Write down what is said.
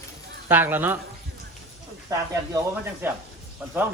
ตากแล้วเนาะ ตากแดดเดียวว่ามันจังแซ่บมันสอง